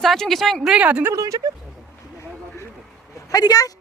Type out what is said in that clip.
Sen çünkü geçen buraya geldiğinde burada oyuncak yok. Hadi gel.